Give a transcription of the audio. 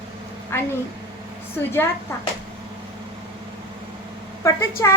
आणि सुजाता.